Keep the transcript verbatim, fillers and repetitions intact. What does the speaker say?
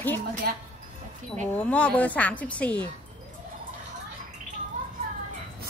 พริก เมื่อกี้ โอ้โหหม้อเบอร์สามสิบสี่